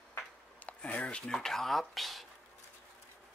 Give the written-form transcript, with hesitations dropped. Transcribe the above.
And here's new tops.